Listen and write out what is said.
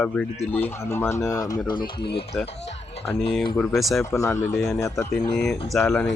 भेट दिली हनुमान मिरवणूक निमित्त आणि गुरबे साहेब पण आलेले आणि आता त्यांनी जायला.